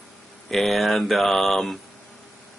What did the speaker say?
And